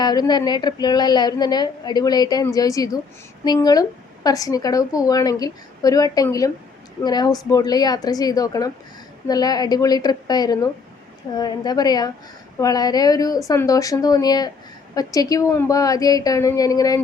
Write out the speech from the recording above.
എല്ലാവരും തന്നെ ട്രിപ്പിലുള്ള എല്ലാവരും തന്നെ അടിപൊളിയായിട്ട് എൻജോയ് ചെയ്തു. നിങ്ങളും പറശ്ശിനിക്കടവ് പോവുകയാണെങ്കിൽ ഒരു വട്ടമെങ്കിലും ഇങ്ങനെ ഹൗസ് ബോട്ടിൽ യാത്ര ചെയ്ത് നോക്കണം. നല്ല അടിപൊളി ട്രിപ്പായിരുന്നു. എന്താ പറയുക, വളരെ ഒരു സന്തോഷം തോന്നിയ, ഒറ്റയ്ക്ക് പോകുമ്പോൾ ആദ്യമായിട്ടാണ് ഞാനിങ്ങനെ.